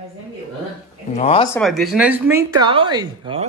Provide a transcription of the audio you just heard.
Mas é meu. Hã? Nossa, mas deixa nós experimentar, aí. Ó.